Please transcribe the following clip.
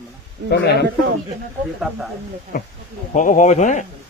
ต้นอะไรครับ พอก็พอไปเถอะ